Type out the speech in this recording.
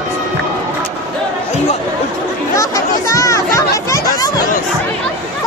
أيوه. صح كده، صح كده. بس خلاص.